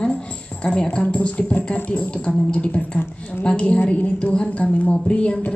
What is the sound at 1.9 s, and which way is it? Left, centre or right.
Speech, left.